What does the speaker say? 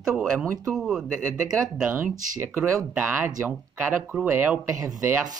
É muito degradante, é crueldade, é um cara cruel, perverso.